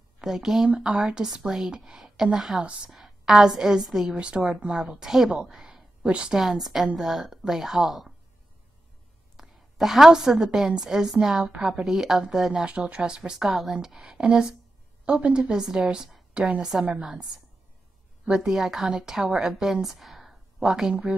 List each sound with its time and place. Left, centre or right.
0.2 s speech: centre
2.6 s a woman's voice: right
2.9 s a woman's voice: centre
4.2 s a woman's voice: centre
6.3 s speech: centre
9.4 s a woman's voice: centre
12.6 s a woman's voice: right
18.2 s a woman's voice: centre